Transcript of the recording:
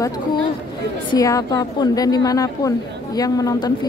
Sahabatku, siapapun dan dimanapun yang menonton video.